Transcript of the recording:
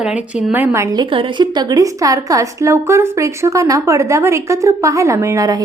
आणि चिन्मय मांडलेकर अशी तगडी स्टारकास्ट लवकरच प्रेक्षकांना पडद्यावर एकत्र पाहायला मिळणार आहे.